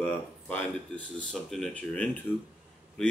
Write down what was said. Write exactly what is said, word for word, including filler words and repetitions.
Uh, find that this is something that you're into, please.